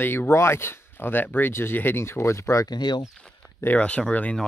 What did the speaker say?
The right of that bridge as you're heading towards Broken Hill, there are some really nice